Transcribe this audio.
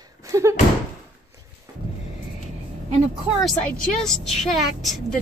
And of course, I just checked the